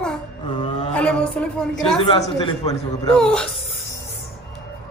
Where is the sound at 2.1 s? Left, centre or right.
Centre.